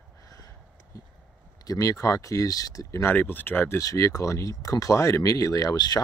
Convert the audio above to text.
Give me your car keys. You're not able to drive this vehicle. And he complied immediately. I was shocked.